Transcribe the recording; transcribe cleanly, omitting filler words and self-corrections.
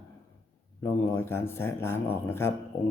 ร่องรอยการแซะล้างออกนะครับองค์